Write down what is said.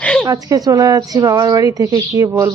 আজকে চলে যাচ্ছি বাবার বাড়ি থেকে, কি বলবো।